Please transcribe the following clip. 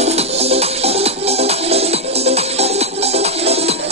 (no speech)